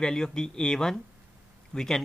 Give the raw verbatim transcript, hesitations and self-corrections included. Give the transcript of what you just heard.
Value of the A one, we can.